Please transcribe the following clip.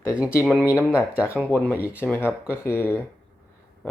แต่จริงๆ มันมีน้ำหนักจากข้างบนมาอีกใช่ไหมครับ ก็คือ